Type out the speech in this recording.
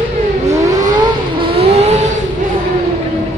(no speech)